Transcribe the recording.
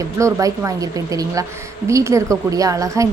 எவ்வளோ ரூபாய்க்கு வாங்கியிருப்பேன் தெரியுங்களா? வீட்டில் இருக்கக்கூடிய அழகாக.